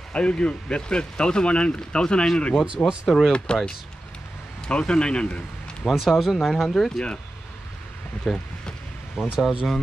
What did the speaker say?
I will give best price 1100, 1900. What's the real price? 1900. 1900? Yeah. Okay. 1000.